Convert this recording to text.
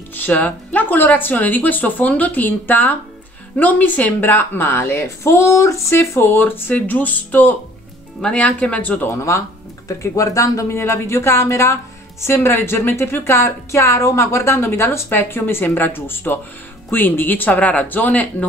La colorazione di questo fondotinta non mi sembra male, forse giusto, ma neanche mezzo tono, va? Perché guardandomi nella videocamera sembra leggermente più chiaro, ma guardandomi dallo specchio mi sembra giusto. Quindi chi ci avrà ragione non